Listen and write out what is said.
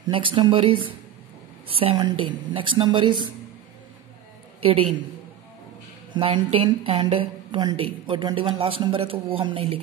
Next number is 17, next number is 18, 19 and 20, और 21 last number है तो वो हम नहीं लिखेंगे।